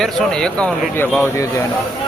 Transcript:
1351 રૂપિયા ભાવ થયો છે એનો.